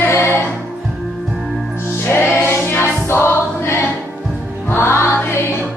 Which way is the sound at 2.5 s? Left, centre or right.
Left.